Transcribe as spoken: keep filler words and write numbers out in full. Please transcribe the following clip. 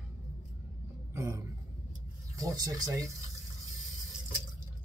Um, point six eight.